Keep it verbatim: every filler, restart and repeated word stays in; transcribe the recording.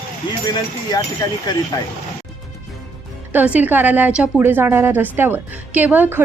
ही विनंती या ठिकाणी करीत आहे. तहसील कार्यालयाच्या पुढे जाणाऱ्या रस्त्यावर केवळ.